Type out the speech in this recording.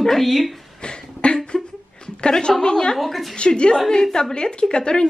Три. Короче, у меня чудесные таблетки, которые